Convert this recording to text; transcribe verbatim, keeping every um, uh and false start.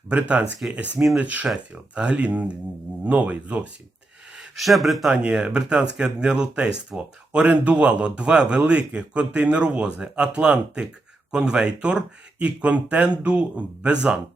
Британський есмінець Шеффілд. Взагалі новий зовсім. Ще Британія, британське адміралтейство орендувало два великих контейнеровози Атлантик Конвейтор і Контенду Безант.